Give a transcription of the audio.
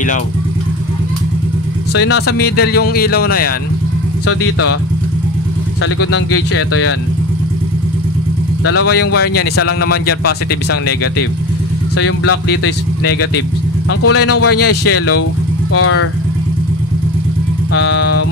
Ilaw. So yung nasa middle yung ilaw na yan. So dito, sa likod ng gauge, eto yan. Dalawa yung wire niyan, isa lang naman dyan positive, isang negative. So yung black dito is negative. Ang kulay ng wire niya is yellow or